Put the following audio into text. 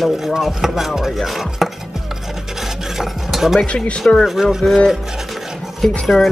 No raw flour, y'all. But make sure you stir it real good. Keep stirring.